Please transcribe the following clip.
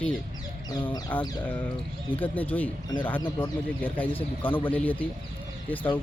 આ વિગતને જોઈ અને રાહતના પ્લોટમાં જે ગેરકાયદેસર દુકાનો બનેલી હતી તે સ્થળ.